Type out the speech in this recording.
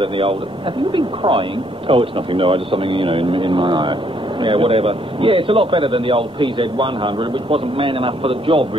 Than the old... Have you been crying? Oh, it's nothing, no, I just something, you know, in my eye. Yeah, whatever. Yeah, it's a lot better than the old PZ100, which wasn't man enough for the job,